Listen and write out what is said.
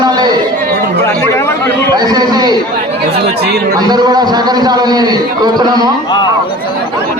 దయచేసి అందరూ కూడా సహకరించాలని కోరుతున్నాము.